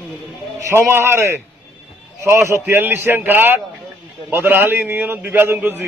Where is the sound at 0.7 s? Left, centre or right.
Right.